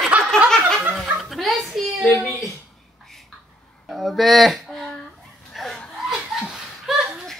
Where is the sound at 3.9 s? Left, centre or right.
Centre.